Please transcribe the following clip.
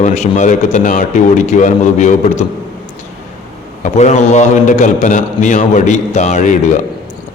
മനുഷ്യന്മാരെയൊക്കെ തന്നെ ആട്ടി ഓടിക്കുവാനും അത് ഉപയോഗപ്പെടുത്തും. അപ്പോഴാണ് അള്ളാഹുവിന്റെ കൽപ്പന, നീ ആ വടി താഴെ ഇടുക.